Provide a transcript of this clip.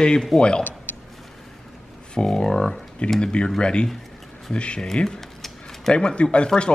Shave oil for getting the beard ready for the shave. I went through, the first oil.